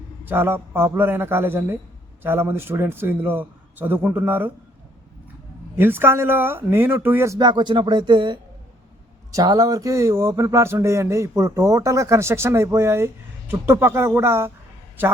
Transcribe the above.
చాలా పాపులర్ అయిన కాలేజ్ అండి. చాలామంది స్టూడెంట్స్ ఇందులో చదువుకుంటున్నారు. హిల్స్ కాలనీలో నేను 2 ఇయర్స్ బ్యాక్ వచ్చినప్పుడైతే చాలా వరకు ఓపెన్ ప్లాట్స్ ఉండేయండి. ఇప్పుడు టోటల్గా కన్స్ట్రక్షన్ అయిపోయాయి. చుట్టుపక్కల కూడా.